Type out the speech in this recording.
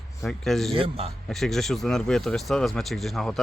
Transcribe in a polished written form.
Tak, kiedyś, Nie ma. Jak się Grzesiu zdenerwuje, to wiesz co, wezmę cię gdzieś na hotel.